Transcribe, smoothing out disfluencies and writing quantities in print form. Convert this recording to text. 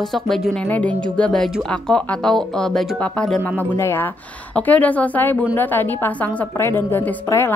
Gosok baju nenek dan juga baju aku atau baju papa dan mama bunda ya. Oke, udah selesai bunda tadi pasang spray dan ganti spray.